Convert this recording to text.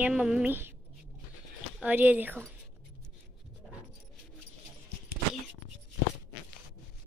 ये मम्मी, और ये देखो।